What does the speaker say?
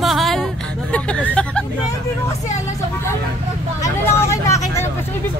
Mahal. Hindi ko kasi alam. Sabi ko, ano lang ako nakita ng presyo. Ibig